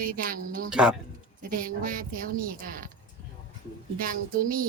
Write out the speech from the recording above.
ยดังเนาะ ครับ แสดงว่าแถวนี้ก็ดังตัวนี้